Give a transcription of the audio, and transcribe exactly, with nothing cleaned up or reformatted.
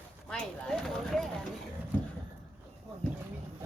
ไม่หลาย